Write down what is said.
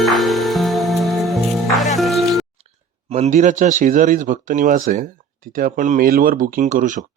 मंदिराच्या शेजारीच भक्तनिवास आहे, तिथे आपण मेलवर बुकिंग करू शकतो.